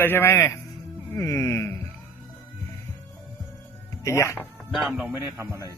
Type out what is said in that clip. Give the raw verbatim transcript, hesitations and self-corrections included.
ใช่ไหมเนี่ย อืม ไอ้ยะ ด้ามเราไม่ได้ทำอะไร